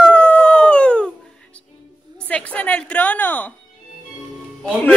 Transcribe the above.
¡Sexo en el trono! ¡Hombre!